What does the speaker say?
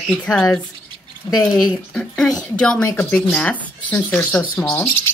Because they don't make a big mess since they're so small.